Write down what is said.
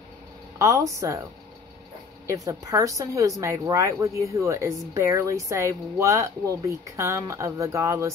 Also, if the person who is made right with Yahuwah is barely saved, what will become of the godless?